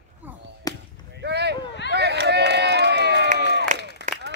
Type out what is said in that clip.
Dirty!